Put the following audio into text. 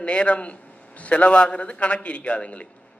நேரம் செலவாகிறது கணக்கு இருக்காது எங்களுக்கு.